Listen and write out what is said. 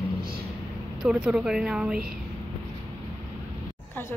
થોડું થોડું કરીને આવા ભાઈ. ખાસો.